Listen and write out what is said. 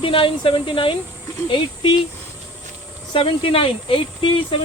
9 79 80 79 80।